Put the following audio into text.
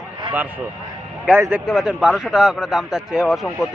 1200। Guys দেখতে পাচ্ছেন 1200 টাকা করে দাম চাচ্ছে। অসংখ্য।